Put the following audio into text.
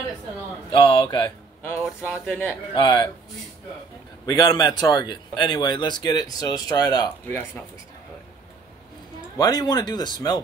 Oh, okay. Oh, what's wrong with the neck? All right. We got them at Target. Anyway, let's get it. So let's try it out. We got to smell first. Why do you want to do the smell?